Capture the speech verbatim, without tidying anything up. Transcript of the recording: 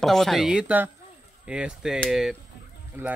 Esta botellita, este, la